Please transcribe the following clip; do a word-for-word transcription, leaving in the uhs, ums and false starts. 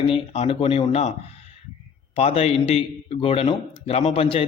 ఆనుకొని ఉన్న పాత ఇంటి గోడను గ్రామ పంచాయతీ.